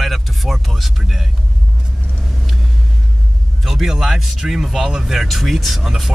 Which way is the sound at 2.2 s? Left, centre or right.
Centre.